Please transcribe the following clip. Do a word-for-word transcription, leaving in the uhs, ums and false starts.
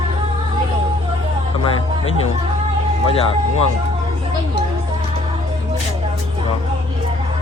ไม่ลง ทำไมไม่หิวไม่อยากง่วง มันก็หิวนะแต่ว่ามันไม่ลง เหรอ